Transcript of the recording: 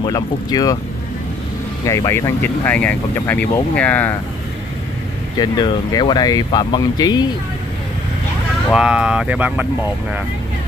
15 phút trưa ngày 7 tháng 9 2024 nha. Trên đường ghé qua đây Phạm Văn Chí. Wow, theo bán bánh bột nè.